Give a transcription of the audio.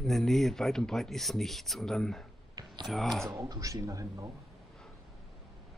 In der Nähe, weit und breit ist nichts. Und dann, ja. Unser Auto stehen da hinten auch.